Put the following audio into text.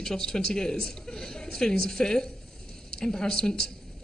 After 20 years. It's feelings of fear, embarrassment.